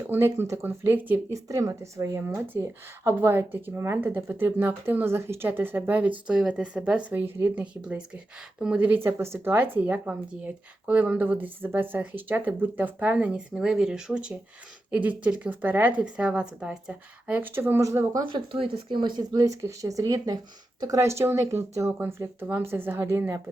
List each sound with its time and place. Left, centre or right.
0.1 s speech: right
0.9 s speech: right
1.3 s speech: right; by 7.1 s centre
7.1 s speech: right
17.5 s speech: right
17.8 s speech: right
18.3 s speech: right
19.3 s speech: right
22.4 s speech: right